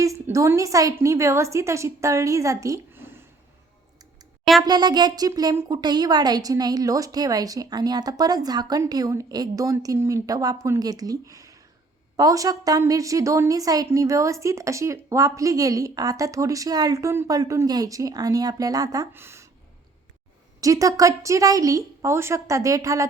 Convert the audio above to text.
दोन्ही साईडनी व्यवस्थित अशी तळली जाती. आपल्याला गॅसची फ्लेम कुठेही वाढायची नाही, लोच ठेवायची. आणि आता परत झाकण ठेवून एक 2-3 मिनटं वाफून घेतली. पाहू शकता मिरची दोन्ही साईडनी व्यवस्थित अशी वाफली गेली. आता थोडीशी आलटून पलटून घ्यायची आणि आपल्याला आता जिथं कच्ची राहिली पाहू शकता देठाला.